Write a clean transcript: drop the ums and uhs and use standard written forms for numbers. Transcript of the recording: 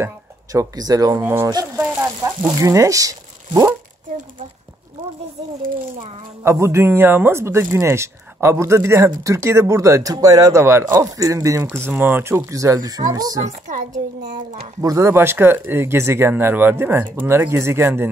Çok güzel olmuş. Türk bayrağı bak. Bu güneş, bu? Bu bizim dünyamız. Aa, bu dünyamız, bu da güneş. Aa, burada bir de Türkiye'de burada Türk bayrağı da var. Aferin benim kızıma. Çok güzel düşünmüşsün. Bu başka dünyalar. Burada da başka gezegenler var, değil mi? Bunlara gezegen deniyor.